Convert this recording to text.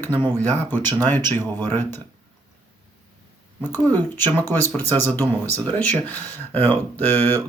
Немовля, починаючи й говорити. Чи ми колись про це задумалися? До речі,